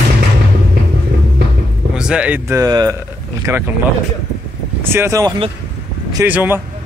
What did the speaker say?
وزائد الكراك الماط. كسيرة محمد كسيري جوما.